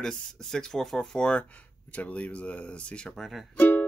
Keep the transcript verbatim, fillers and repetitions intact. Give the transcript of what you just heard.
Is six four four four, which I believe is a C sharp minor.